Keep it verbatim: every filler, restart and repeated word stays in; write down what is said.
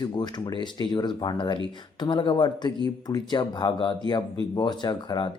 गोष्टमुळे स्टेजवरच भांडणं झाली. तुम्हाला काय वाटतं की पुढच्या भागात या बिग बॉसच्या घरात?